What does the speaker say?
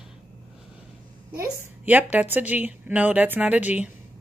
This? Yep, that's a G. No, that's not a G.